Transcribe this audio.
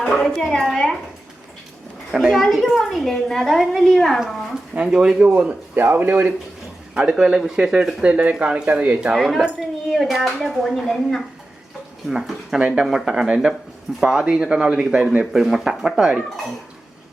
വിളിച്ചു തരാവേ. കണ്ടോ, ജോലിക്ക് പോകുന്നില്ലേ ഇന്ന്? അതോ ഇന്ന് ലീവാണോ? ഞാൻ ജോലിക്ക് പോകുന്നു. രാവിലെ ഒരു അടുക്കളയിലെ വിശേഷം എടുത്ത് എല്ലാവരെയും കാണിക്കാന്ന് ചോദിച്ചാ, അതുകൊണ്ട്. ഞാനോർത്ത് നീ രാവിലെ പോകുന്നില്ല എന്നാ. എന്നാ കണ്ട എന്റെ മുട്ട, കണ്ട എന്റെ പാതി കഴിഞ്ഞിട്ടാണ് അവൾ എനിക്ക് തരുന്നത് എപ്പോഴും മുട്ട. മുട്ട താടി.